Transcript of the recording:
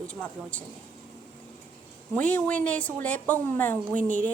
လို့ကျွန်မပြောချင်တယ်ငွေဝင်နေဆိုလဲပုံမှန်ဝင်နေတဲ့။